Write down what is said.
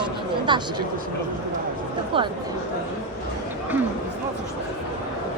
Ten daszek. Dokładnie.